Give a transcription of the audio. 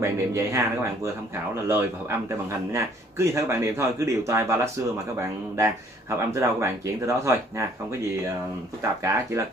Bạn niệm vậy ha, các bạn vừa tham khảo là lời và hợp âm trên màn hình nha. Cứ như thế các bạn niệm thôi, cứ điều tay ba lá xưa mà các bạn đang hợp âm tới đâu các bạn chuyển tới đó thôi nha, không có gì phức tạp cả, chỉ là.